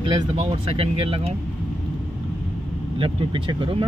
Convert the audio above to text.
Clutch दबाओ और second gear लगाओ, लेफ्ट में पीछे करो। मैं।